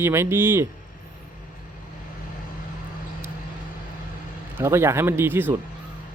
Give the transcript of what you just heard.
ไหมดี เราก็อยากให้มันดีที่สุด